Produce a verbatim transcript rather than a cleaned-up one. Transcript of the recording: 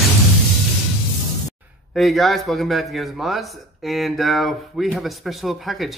Hey guys, welcome back to Games and Mods, and uh, we have a special package.